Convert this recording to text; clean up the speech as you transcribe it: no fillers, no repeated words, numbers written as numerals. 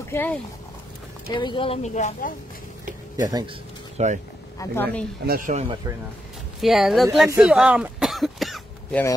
Okay. There we go. Let me grab that. Yeah, thanks. Sorry. And Tommy. I'm not showing much right now. Yeah, look, let's see your arm. Yeah, man.